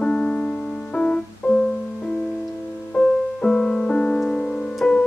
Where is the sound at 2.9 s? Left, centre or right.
Centre.